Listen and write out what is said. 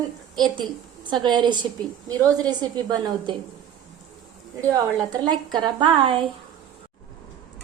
येतील सगळ्या रेसिपी. मी रोज रेसिपी बनवते. व्हिडिओ आवडला तर लाईक करा. बाय.